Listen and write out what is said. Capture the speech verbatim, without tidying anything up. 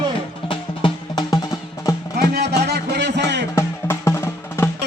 मान्य दादा कोरे साहेब.